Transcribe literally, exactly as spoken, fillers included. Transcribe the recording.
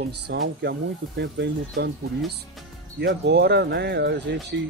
Comissão, que há muito tempo vem lutando por isso, e agora, né, a gente